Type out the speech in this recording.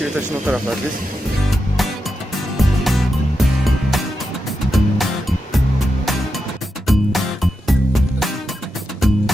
Taş'ın o taraflardayız.